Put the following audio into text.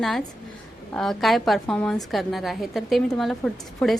आज काय परफॉर्मन्स करणार आहे, तर ते मी तुम्हाला पुढे.